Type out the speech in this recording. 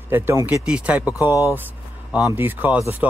that don't get these type of calls. These cars are starting.